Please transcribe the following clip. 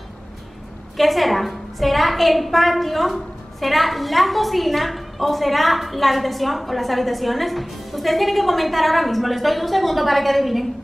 ¿Qué será? ¿Será el patio? ¿Será la cocina? ¿O será la habitación o las habitaciones? Ustedes tienen que comentar ahora mismo. Les doy un segundo para que adivinen.